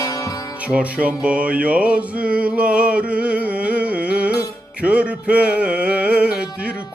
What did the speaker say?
Çarşamba yazıları körpedir.